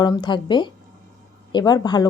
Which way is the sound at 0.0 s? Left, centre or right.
Centre.